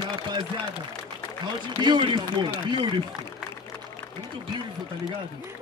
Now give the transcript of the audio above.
Rapaziada, round Beautiful, beautiful. Muito beautiful, tá ligado?